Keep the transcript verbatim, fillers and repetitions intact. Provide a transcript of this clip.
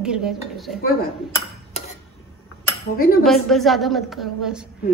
गिर गए थोड़े से। कोई बात नहीं, हो गई ना। बस बस ज्यादा मत करो बस।